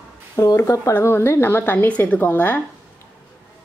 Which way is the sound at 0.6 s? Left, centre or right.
Left.